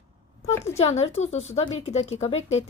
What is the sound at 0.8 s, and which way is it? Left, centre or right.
A woman's voice, left.